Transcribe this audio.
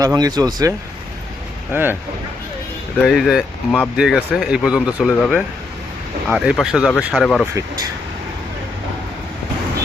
ভাঙি চলছে। হ্যাঁ, এটা এই যে মাপ দিয়ে গেছে, এই পর্যন্ত চলে যাবে। আর এই পাশে যাবে 12.5 ফিট।